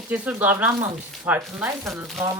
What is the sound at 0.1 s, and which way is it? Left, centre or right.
Speech, right.